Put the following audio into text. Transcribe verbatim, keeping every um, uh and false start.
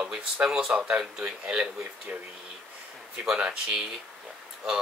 We've spent most of our time doing Elliott wave theory, Fibonacci. Yeah.